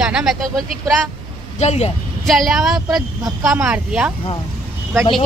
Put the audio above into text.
ना, मैं तो बोलती पूरा जल गया, जला हुआ पूरा भपका मार दिया। हाँ। बट।